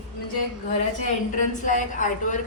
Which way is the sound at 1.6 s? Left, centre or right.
Left.